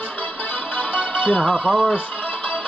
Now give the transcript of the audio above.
3.5 hours.